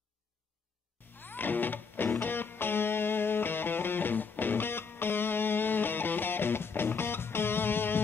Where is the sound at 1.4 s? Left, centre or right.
Left.